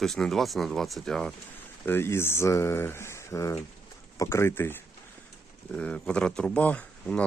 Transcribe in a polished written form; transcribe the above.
Тобто не 20 на 20, а із покритий квадрат труба. У нас.